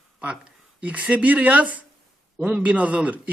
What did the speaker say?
Bak x'e 1 yaz 10.000 azalır.